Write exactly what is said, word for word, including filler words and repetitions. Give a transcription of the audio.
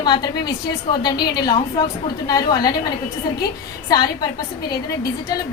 మాత్రమే మిస్ చేసుకోవద్దండి. And long frocks కుడుతున్నారు. అలానే మనకి వచ్చేసరికి సారీ పర్పస్ మీరు ఏదైనా డిజిటల్.